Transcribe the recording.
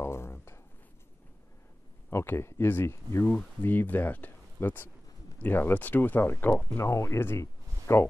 Tolerant. Okay, Izzy, you leave that. Let's do without it. Go. No, Izzy, go.